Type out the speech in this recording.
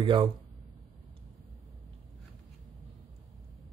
We go.